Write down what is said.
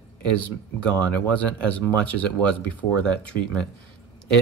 is gone. It wasn't as much as it was before that treatment.